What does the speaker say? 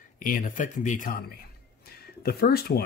and affecting the economy. The first one.